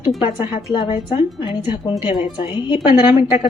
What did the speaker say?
तुपाचा हात लावायचा आणि झाकून ठेवायचा आहे. हे 15 मिनिटाकरता.